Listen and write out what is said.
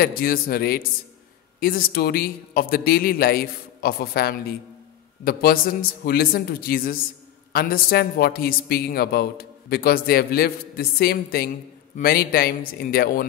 That Jesus narrates is a story of the daily life of a family. The persons who listen to Jesus understand what he is speaking about because they have lived the same thing many times in their own.